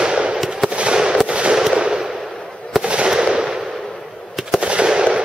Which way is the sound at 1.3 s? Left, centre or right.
Right.